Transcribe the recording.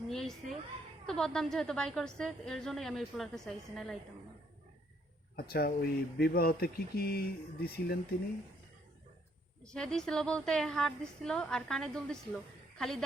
নিয়ে আইছে। তো বদনাম যেহেতু বাই করছে, এর জন্যই আমি ওই পোলার কাছে আইছি, না লাইতাম না। আচ্ছা, ওই বিবাহতে কি কি দিছিলেন তিনি? সে দিছিল বলতে হার দিছিল আর কানে দুল দিছিল খালি।